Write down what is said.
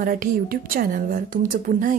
Marathi YouTube चॅनलवर तुमचं पुन्हा.